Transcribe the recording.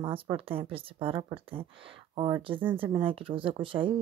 नमाज़ पढ़ते हैं, फिर सिपारा पढ़ते हैं। और जिस दिन से मीना की रोज़ा कुशाई हुई।